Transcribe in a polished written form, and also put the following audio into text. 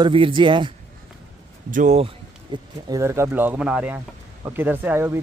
और वीर जी हैं जो इधर का ब्लॉग बना रहे हैं। और किधर से आए हो वीर?